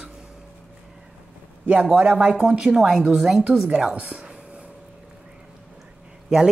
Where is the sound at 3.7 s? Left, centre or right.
Right.